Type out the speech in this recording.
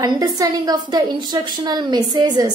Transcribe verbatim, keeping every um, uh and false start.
Understanding of the instructional messages.